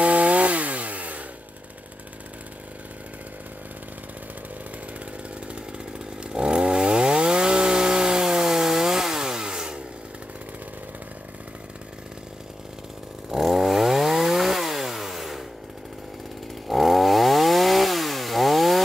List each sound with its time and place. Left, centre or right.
0.0 s chainsaw: right
5.5 s chainsaw: centre
13.3 s chainsaw: centre
16.6 s chainsaw: centre